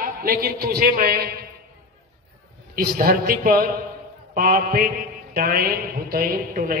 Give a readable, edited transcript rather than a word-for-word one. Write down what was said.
लेकिन तुझे मैं इस धरती पर पापिन, डाइन, भूतैन, टोनही।